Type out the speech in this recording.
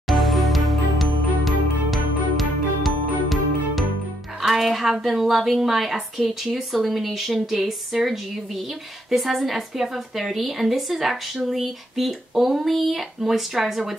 I have been loving my SK-II Cellumination Day Surge UV. This has an SPF of 30, and this is actually the only moisturizer with